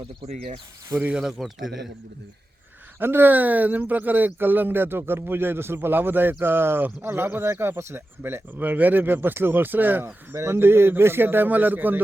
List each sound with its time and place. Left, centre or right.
1.1 s speech: centre
3.0 s speech: right
10.3 s speech: right